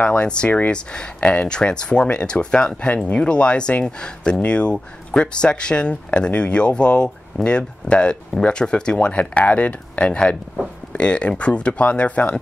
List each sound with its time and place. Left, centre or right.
0.0 s speech: left